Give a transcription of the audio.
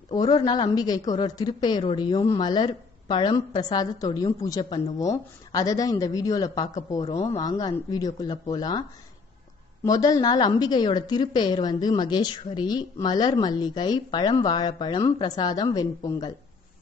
ஒரு ஒரு நாள் அம்பிகைக்கு ஒரு ஒரு திருப்பெயரோடையும் மலர் பழம் பிரசாதத்தோடையும் பூஜை பண்ணுவோம். அதை தான் இந்த வீடியோல பார்க்க போறோம். வாங்க அந்த வீடியோக்குள்ள போலாம். முதல் நாள் அம்பிகையோட திருப்பெயர் வந்து மகேஸ்வரி, மலர் மல்லிகை, பழம் வாழைப்பழம், பிரசாதம் வெண்பொங்கல்.